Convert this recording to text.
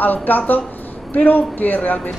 Alcata, pero que realmente